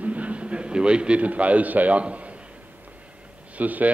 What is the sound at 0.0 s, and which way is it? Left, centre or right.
A man's voice, right.